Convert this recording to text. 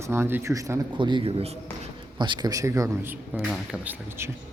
Ancak 2-3 tane kolyeyi görüyorsun. Başka bir şey görmüyorsun. Böyle arkadaşlar içi.